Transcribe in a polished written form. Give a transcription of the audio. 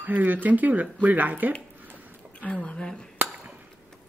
You think you will like it? I love it.